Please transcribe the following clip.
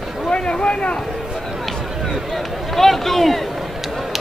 Buena, buena. Para resistir. ¡Tortu!